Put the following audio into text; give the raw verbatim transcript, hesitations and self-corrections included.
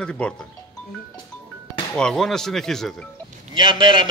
Την πόρτα. Ο αγώνας συνεχίζεται. Μια μέρα.